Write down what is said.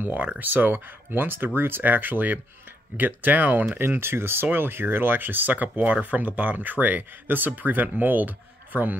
Water. So once the roots actually get down into the soil here, it'll actually suck up water from the bottom tray. This would prevent mold from